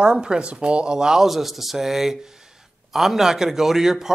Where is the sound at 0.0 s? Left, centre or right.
Centre.